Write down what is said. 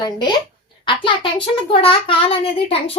అండి. అట్లా టెన్షన్ కూడా కాలు అనేది టెన్షన్.